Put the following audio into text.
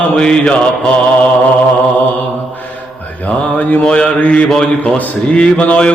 Я пан. Глянь, моя рибонько, срібною.